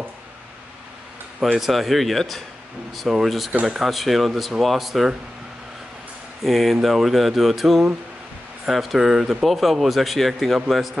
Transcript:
But it's not here yet, so we're just gonna concentrate on this Veloster, and we're gonna do a tune after the blow valve was actually acting up last time.